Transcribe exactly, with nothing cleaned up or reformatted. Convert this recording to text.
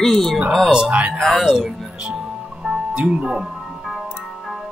Nah, oh, I, I was doing that shit. Um, do normal.